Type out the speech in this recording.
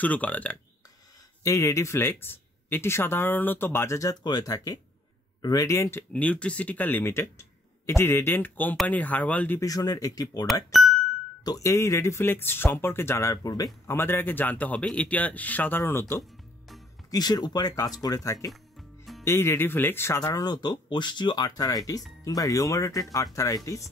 শুরু করা যাক। এই রেডিফ্লেক্স এটি সাধারণত বাজারজাত করে থাকে রেডিয়েন্ট নিউট্রিসিউটিক্যাল লিমিটেড। এটি রেডিয়েন্ট কোম্পানির হার্বাল ডিভিশনের একটি প্রোডাক্ট। তো এই রেডিফ্লেক্স সম্পর্কে জানার পূর্বে আমাদের আগে জানতে হবে এটি সাধারণত কিসের উপরে কাজ করে থাকে। এই রেডিফ্লেক্স সাধারণত অস্টিও আর্থারাইটিস কিংবা রিউমাটয়েড আর্থারাইটিস।